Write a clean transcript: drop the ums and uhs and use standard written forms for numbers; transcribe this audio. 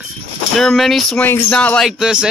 There are many swings not like this.